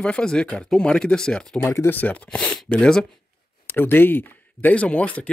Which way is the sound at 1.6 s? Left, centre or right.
Left.